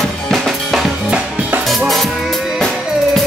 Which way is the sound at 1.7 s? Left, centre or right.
Centre.